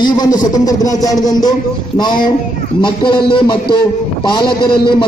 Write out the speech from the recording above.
ಈ ಒಂದು ಸ್ವತಂತ್ರ ದಿನಾಚರಣೆಯಂದು ನಾವು ಮಕ್ಕಳಲ್ಲಿ ಮತ್ತು ಪಾಲಕರಲ್ಲಿ.